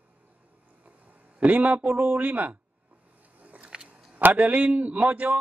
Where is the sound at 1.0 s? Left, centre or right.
Right.